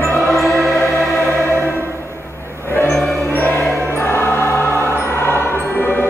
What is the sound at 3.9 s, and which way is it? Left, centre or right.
Choir, left.